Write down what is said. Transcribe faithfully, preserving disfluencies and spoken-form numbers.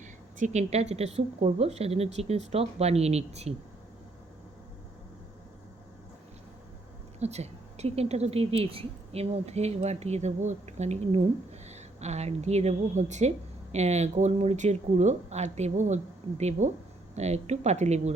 চিকেনটা যেটা স্যুপ করব সেজন্য চিকেন স্টক বানিয়ে নিচ্ছি। আচ্ছা, চিকেনটা তো দিয়ে দিয়েছি, এর মধ্যে এবার দিয়ে দেবো একটুখানি নুন, আর দিয়ে দেবো হচ্ছে গোলমরিচের গুঁড়ো, আর দেবো দেবো একটু পাতিলেবুর।